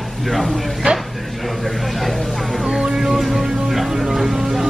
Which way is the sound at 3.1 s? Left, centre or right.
Centre.